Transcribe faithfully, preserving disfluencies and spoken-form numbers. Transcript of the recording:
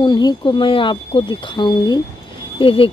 उन्हीं को मैं आपको दिखाऊंगी। ये देखिए।